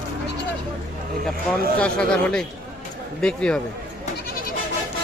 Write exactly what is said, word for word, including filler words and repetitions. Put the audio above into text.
এটা পঞ্চাশ হাজার হলে বিক্রি হবে।